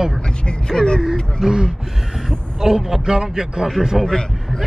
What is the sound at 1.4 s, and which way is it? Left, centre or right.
Speech, right.